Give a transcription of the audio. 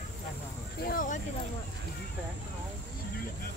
You don't like it that much.